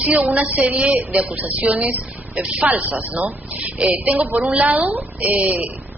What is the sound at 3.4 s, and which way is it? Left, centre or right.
Speech, right.